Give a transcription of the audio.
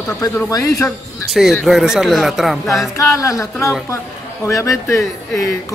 Pendulum Magician. Sí, regresarle la trampa. Las escalas, la trampa. Obviamente.